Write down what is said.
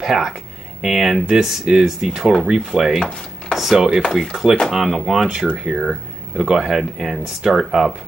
Pack. And this is the TotalReplay. So if we click on the launcher here, it'll go ahead and start up.